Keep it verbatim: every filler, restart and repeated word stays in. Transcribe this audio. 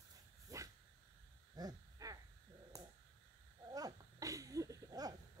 Yeah.